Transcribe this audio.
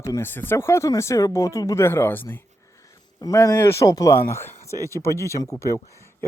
Неси. Це в хату неси, бо тут буде грязний. У мене що в планах? Це я типа дітям купив. Я